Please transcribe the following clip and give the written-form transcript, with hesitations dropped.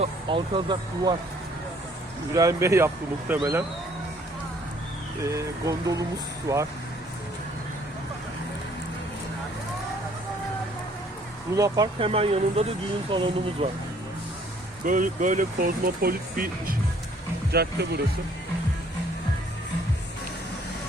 Alkazak duvar. İbrahim Bey yaptı muhtemelen. Gondolumuz var. Luna Park hemen yanında da düğün salonumuz var. Böyle kozmopolit bir cadde burası.